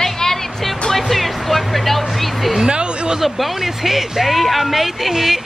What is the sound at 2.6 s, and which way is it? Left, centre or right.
Speech, right.